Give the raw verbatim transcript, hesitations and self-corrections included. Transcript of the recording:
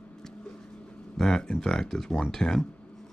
That, in fact, is one ten.